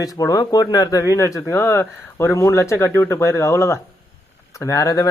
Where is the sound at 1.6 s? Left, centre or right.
Left.